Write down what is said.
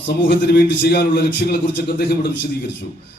സമൂഹത്തിന് വേണ്ടി ചെയ്യാനുള്ള ലക്ഷ്യങ്ങളെക്കുറിച്ചൊക്കെ അദ്ദേഹം ഇവിടെ വിശദീകരിച്ചു.